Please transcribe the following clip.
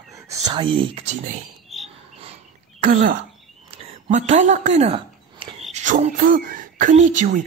sāya kajina. Kala matailāk eina shongfa khani chiwui